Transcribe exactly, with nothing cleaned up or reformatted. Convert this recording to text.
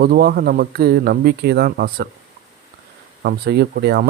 பொதுவாக நமக்கு நம்பிக்கை தான் அசல். நாம் செய்யக்கூடிய அமல்.